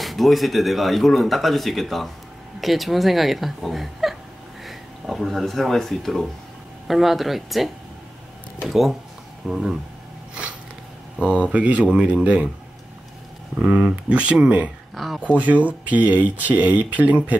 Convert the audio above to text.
누워있을 때 내가 이걸로는 닦아줄 수 있겠다. 그게 좋은 생각이다. 어. 앞으로 자주 사용할 수 있도록. 얼마나 들어있지? 이거 보면은 125ml인데 60매. 아. 코슈 BHA 필링.